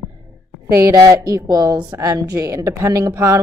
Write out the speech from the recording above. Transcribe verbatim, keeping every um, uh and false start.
Theta equals M G. And depending upon